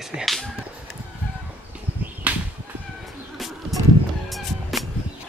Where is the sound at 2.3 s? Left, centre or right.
Right.